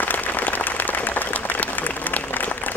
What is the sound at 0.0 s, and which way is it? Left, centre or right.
Applause, left.